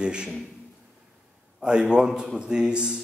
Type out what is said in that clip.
I want with these